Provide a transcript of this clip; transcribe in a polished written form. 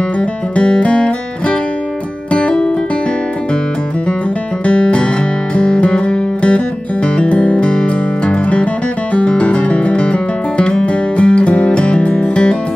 (no speech)